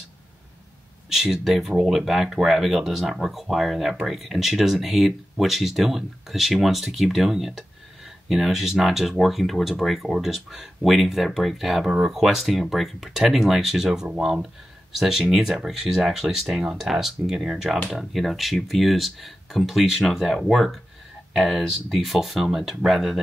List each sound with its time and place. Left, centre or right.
1.1 s speech: centre